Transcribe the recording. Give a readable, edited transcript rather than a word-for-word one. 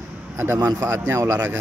Ada manfaatnya olahraga.